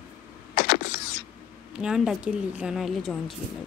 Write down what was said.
ഞാൻ ഉണ്ടാക്കിയ ലീഗാണ്, അതിൽ ജോയിൻ ചെയ്യില്ല.